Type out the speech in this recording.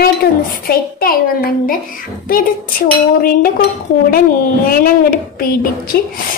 നന്നായിട്ടൊന്ന് സെറ്റായി വന്നിട്ടുണ്ട്. അപ്പോൾ ഇത് ചോറിന്റെ ഒക്കെ കൂടെ ഇങ്ങനെ അങ്ങോട്ട് പിടിച്ച്.